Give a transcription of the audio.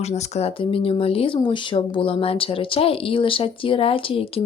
Можна сказати, мінімалізму, щоб було менше речей і лише ті речі, які